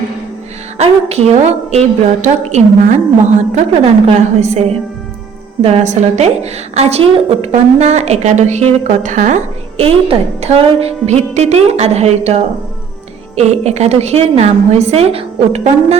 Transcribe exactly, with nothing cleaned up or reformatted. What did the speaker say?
আৰু কিয় এই ব্ৰতক ইমান মহত্ব প্ৰদান কৰা হৈছে? দৰাচলতে আজিৰ উৎপন্না একাদশীৰ কথা এই তথ্যৰ ভিত্তিতেই আধাৰিত। এই একাদশীৰ নাম হৈছে উৎপন্না।